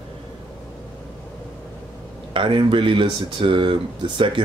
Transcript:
I didn't really listen to the second